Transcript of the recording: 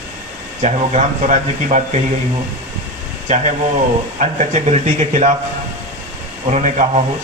चाहे वो ग्राम स्वराज्य की बात कही गई हो, चाहे वो अनटचेबिलिटी के खिलाफ उन्होंने कहा हो।